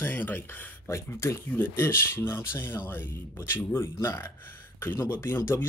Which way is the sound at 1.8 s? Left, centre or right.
Left.